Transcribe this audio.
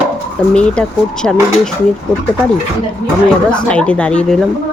তা মেয়েটা করছে, আমি গিয়ে শুয়ে পড়তে পারি? আমি আবার সাইডে দাঁড়িয়ে রইলাম।